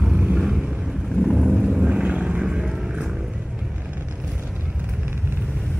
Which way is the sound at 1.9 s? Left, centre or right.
Right.